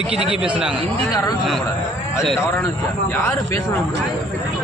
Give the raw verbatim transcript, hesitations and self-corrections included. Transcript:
திக்கி திக்கி பேசுனாங்க. ஹிந்திக்காரன்னு சொல்லக்கூடாது, அது சரி. தவறான விஷயம். யார் பேசணும்?